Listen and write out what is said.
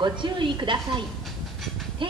ご注意ください。